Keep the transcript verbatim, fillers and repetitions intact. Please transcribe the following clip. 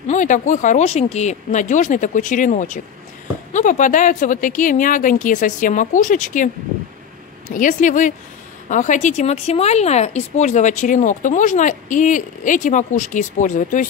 Ну и такой хорошенький, надежный такой череночек. Ну, попадаются вот такие мягонькие совсем макушечки. Если вы хотите максимально использовать черенок, то можно и эти макушки использовать. То есть